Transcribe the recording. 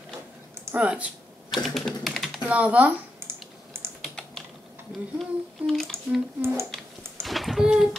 Right. Lava.